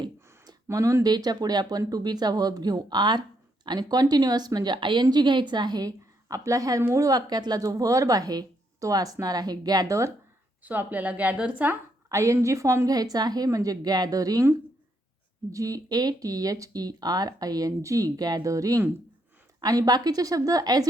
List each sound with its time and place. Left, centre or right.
0.7 s speech: right
1.0 s speech: right
5.0 s speech: right
10.6 s a woman's voice: right
12.0 s speech: right
15.5 s speech: right